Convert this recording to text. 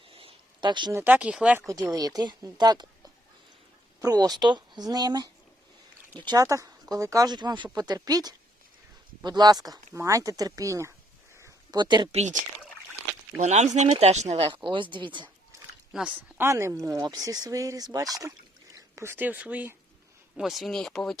Так що не так їх легко ділити, не так просто з ними. Дівчата, коли кажуть вам, що потерпіть, будь ласка, майте терпіння. Потерпіть. Бо нам з ними теж нелегко. Ось дивіться. У нас анемопсис виріс, бачите? Пустив свої. Ось він їх повитягнув.